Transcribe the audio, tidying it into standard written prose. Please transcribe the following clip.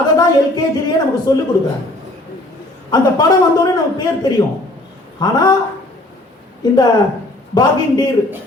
அதை தான் எல்கேஜிலேயே நமக்கு சொல்லிக் கொடுக்குறாங்க. அந்த படம் வந்தோடனே நமக்கு பேர் தெரியும். ஆனா இந்த பார்கிங் டீர்